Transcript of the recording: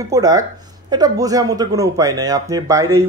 Product এটা বোঝার মতো কোনো উপায় নাই। আপনি বাইরে।